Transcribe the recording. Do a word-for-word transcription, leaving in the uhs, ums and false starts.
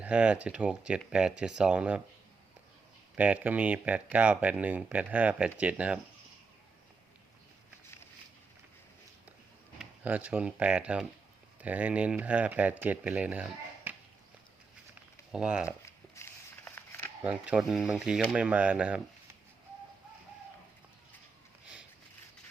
ห้าเจ็ดหกเจ็ดแปดเจ็ดสองนะครับ แปดก็มีแปดเก้าแปดหนึ่งแปดห้าแปดเจ็ดนะครับ ถ้าชนแปดครับแต่ให้เน้นห้าแปดเจ็ดไปเลยนะครับ เพราะว่า บางชนบางทีก็ไม่มานะครับ